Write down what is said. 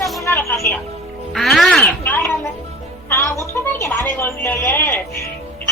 하러 가세요. 아, 다 하면은 다 하고 톰에게 말을 걸면은.